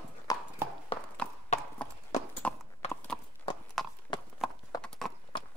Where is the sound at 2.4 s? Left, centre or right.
Centre.